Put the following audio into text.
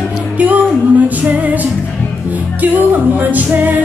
You are my treasure. You are my treasure.